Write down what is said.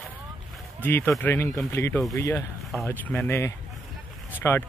जी तो training complete हो गई है। आज मैंने स्टार्ट।